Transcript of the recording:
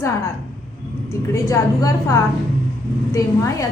जाणार, तिकडे जादूगार फार. तेव्हा या.